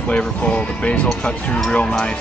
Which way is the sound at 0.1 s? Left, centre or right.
Left.